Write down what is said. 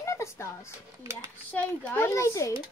Nether stars. Yeah. So guys, what do they do?